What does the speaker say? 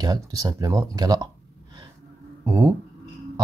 Tout simplement égal à A. Où.